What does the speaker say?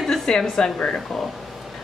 The Samsung vertical.